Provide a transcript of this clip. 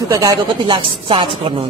गाएको कति लाख चार्ज गर्नुहुन्छ?